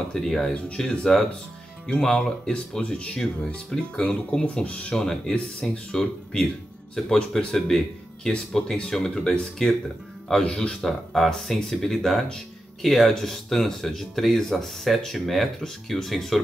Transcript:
Materiais utilizados e uma aula expositiva explicando como funciona esse sensor PIR. Você pode perceber que esse potenciômetro da esquerda ajusta a sensibilidade, que é a distância de 3 a 7 metros que o sensor